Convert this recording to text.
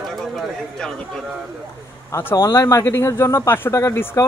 আচ্ছা, অনলাইন মার্কেটিংয়ের জন্য 500 টাকা ডিসকাউন্ট।